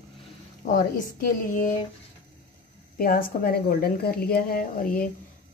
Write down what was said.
और इसके लिए प्याज को मैंने गोल्डन कर लिया है और ये।